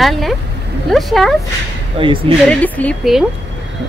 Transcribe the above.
Ale. Lucius Oh, he's sleeping. Already sleeping.